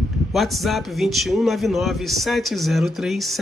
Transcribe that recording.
WhatsApp 21 99 703.